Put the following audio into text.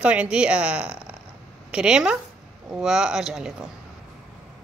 عندي كريمة وارجع لكم.